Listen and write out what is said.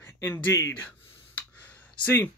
Indeed. See,